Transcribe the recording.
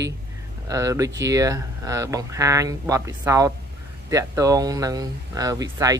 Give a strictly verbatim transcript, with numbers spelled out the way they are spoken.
ដូចជាបង្ហាញបទពិសោធន៍តាក់ទងនឹងវិស័យ។